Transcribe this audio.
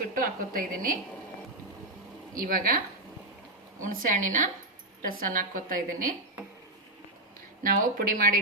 ಬಿಟ್ಟು ಹಾಕೋತಾ ಇದ್ದೀನಿ. ಇವಾಗ ಹುಣಸೆ ಹಣ್ಣಿನ ರಸನ ಹಾಕೋತಾ ಇದ್ದೀನಿ. ನಾವು ಪುಡಿ ಮಾಡಿ.